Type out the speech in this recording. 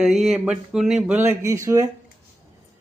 એ બટકું નહીં ભલે કીશું.